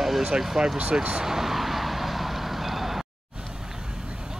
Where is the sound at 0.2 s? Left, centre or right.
Centre.